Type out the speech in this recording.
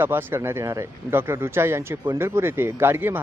तपास करण्यात येणार आहे. डॉक्टर रुचा यांचे पंढरपूर येथे गाडगे.